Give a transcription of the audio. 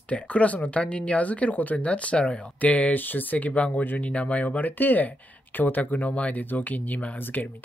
て、クラスの担任に預けることになってたのよ。で、出席番号順に名前呼ばれて、教卓の前で雑巾2枚預けるみたい。